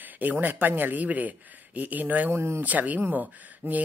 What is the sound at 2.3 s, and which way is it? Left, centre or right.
Speech, right.